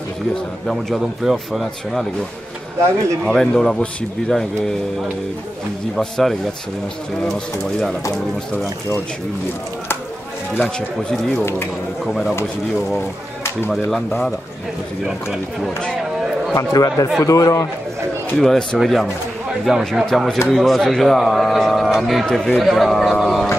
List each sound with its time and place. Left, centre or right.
0.9 s a man's voice: centre
3.3 s speech: centre
5.9 s a man's voice: centre
11.1 s a man's voice: centre
13.7 s a man's voice: centre
15.0 s speech: centre
16.5 s speech: left
17.2 s speech: left
18.4 s a man's voice: centre